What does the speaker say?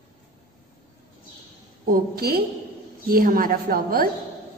Okay, ये हमारा flower.